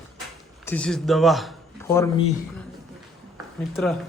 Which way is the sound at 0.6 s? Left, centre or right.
Centre.